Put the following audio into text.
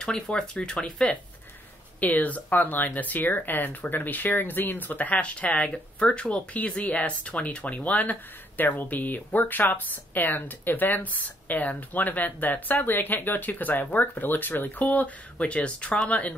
24th through 25th is online this year, and we're going to be sharing zines with the hashtag VirtualPZS2021. There will be workshops and events, and one event that sadly I can't go to because I have work, but it looks really cool, which is Trauma.